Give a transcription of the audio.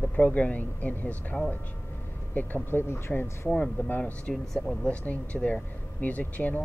The programming in his college. It completely transformed the amount of students that were listening to their music channel.